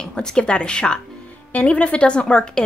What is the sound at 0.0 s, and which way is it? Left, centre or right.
A woman's voice, centre.